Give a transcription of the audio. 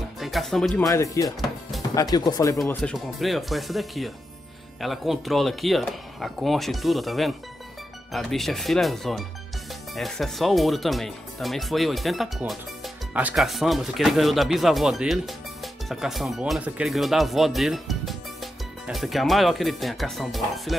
Tem caçamba demais aqui, ó. Aqui o que eu falei pra vocês que eu comprei, ó, foi essa daqui, ó. Ela controla aqui, ó, a concha e tudo, ó, tá vendo? A bicha é filezona. Essa é só ouro também. Também foi 80 conto. As caçambas, essa aqui ele ganhou da bisavó dele. Essa caçambona, essa aqui ele ganhou da avó dele. Essa aqui é a maior que ele tem, a caçambona.